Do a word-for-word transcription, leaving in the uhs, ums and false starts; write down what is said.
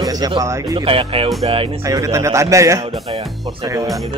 Ya, siapa lagi gitu. Itu Kayak kayak udah ini sih, Kayak udah tanda-tanda ya. Udah kayak foreshadowing gitu.